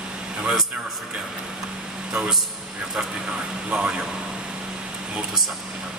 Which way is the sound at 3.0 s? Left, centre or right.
Centre.